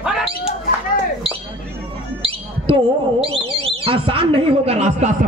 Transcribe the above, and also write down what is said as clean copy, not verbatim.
तो आसान नहीं होगा रास्ता।